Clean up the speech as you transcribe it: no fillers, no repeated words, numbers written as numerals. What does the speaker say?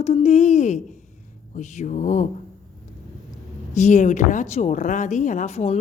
అవుతుంది. అయ్యో ఏమిటిరా చూడరా అది ఎలా ఫోన్లో.